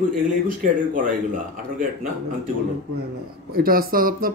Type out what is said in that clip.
এগুলো 21 ক্যারেটের করা, এগুলো 18 ক্যারেট না আংটিগুলো। এটা আসতে আপনার।